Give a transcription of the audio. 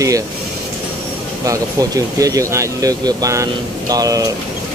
បាទកម្ពស់ជើងទាយើងអាចលើកវាបានដល់